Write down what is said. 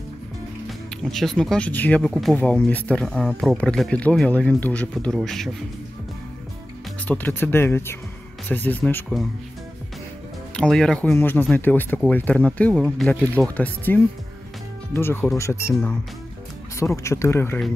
Чесно кажучи, я би купував містер Пропер для підлоги, але він дуже подорожчав. 139. Це зі знижкою. Але я рахую, можна знайти ось таку альтернативу для підлог та стін. Дуже хороша ціна. 44 гривні.